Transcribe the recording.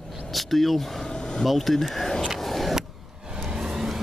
Steel bolted.